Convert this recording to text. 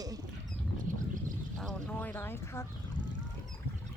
เต่าน้อยหลายคัก